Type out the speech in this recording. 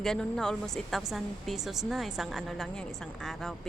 Ganun na, almost 8,000 pesos na. Isang ano lang yan, isang araw.